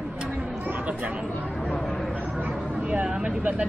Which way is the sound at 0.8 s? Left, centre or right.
Right.